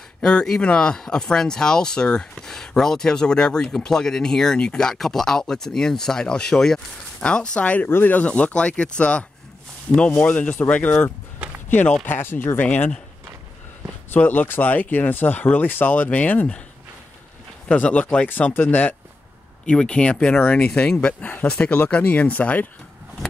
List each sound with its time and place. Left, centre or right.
0.2 s speech: centre
12.1 s speech: left
14.1 s speech: left
17.6 s speech: left
19.6 s speech: centre